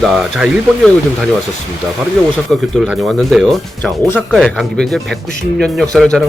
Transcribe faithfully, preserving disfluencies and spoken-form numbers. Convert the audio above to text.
자, 일본 여행을 좀 다녀왔었습니다. 바로 이제 오사카 교토를 다녀왔는데요. 자, 오사카에 간 김에 이제 백구십 년 역사를 자랑.